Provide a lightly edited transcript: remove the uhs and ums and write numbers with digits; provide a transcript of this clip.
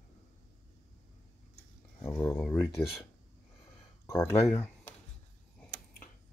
I will read this card later.